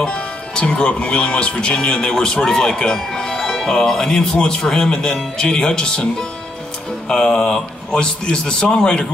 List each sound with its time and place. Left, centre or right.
0.0 s speech: left